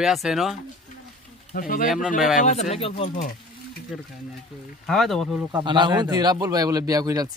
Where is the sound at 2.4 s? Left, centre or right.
Left.